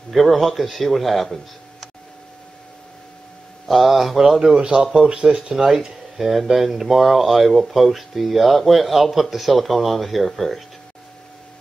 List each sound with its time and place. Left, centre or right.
0.1 s speech: centre
3.6 s speech: centre
4.2 s speech: centre